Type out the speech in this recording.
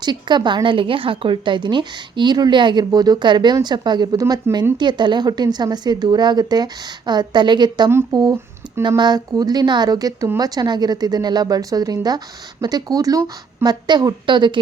ಚಿಕ್ಕ ಬಾಣಲೆಗೆ ಹಾಕ್ಕೊಳ್ತಾ ಇದ್ದೀನಿ. ಈರುಳ್ಳಿ ಆಗಿರ್ಬೋದು, ಕರಿಬೇವಿನ ಸೊಪ್ಪಾಗಿರ್ಬೋದು ಮತ್ತು ಮೆಂತ್ಯ ತಲೆ ಹೊಟ್ಟಿನ ಸಮಸ್ಯೆ ದೂರ ಆಗುತ್ತೆ. ತಲೆಗೆ ತಂಪು, ನಮ್ಮ ಕೂದಲಿನ ಆರೋಗ್ಯ ತುಂಬ ಚೆನ್ನಾಗಿರುತ್ತೆ ಇದನ್ನೆಲ್ಲ ಬಳಸೋದ್ರಿಂದ. ಮತ್ತು ಕೂದಲು ಮತ್ತೆ ಹುಟ್ಟೋದಕ್ಕೆ.